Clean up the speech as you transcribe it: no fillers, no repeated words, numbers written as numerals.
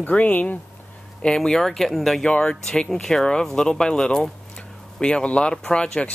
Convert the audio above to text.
Green, and we are getting the yard taken care of little by little. We have a lot of projects.